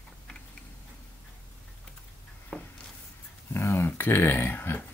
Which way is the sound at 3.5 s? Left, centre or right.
Left.